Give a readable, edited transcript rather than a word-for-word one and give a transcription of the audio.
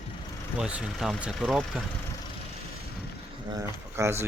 Ось він там, ця коробка. Показую.